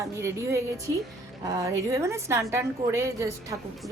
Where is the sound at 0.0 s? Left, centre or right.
Centre.